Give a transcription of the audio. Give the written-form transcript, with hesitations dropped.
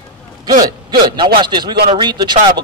Good, good. Now watch this. We're going to read the tribe.